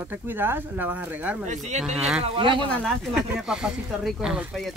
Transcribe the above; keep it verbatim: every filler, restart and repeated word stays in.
No te cuidas, la vas a regar, me dijo. Y es una lástima que ese papacito rico se golpee.